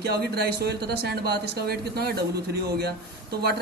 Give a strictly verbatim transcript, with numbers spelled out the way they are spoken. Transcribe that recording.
क्या होगी? Dry soil तथा सैंड बाथ, इसका वेट कितना होगा? डब्ल्यू थ्री हो गया। तो वाटर।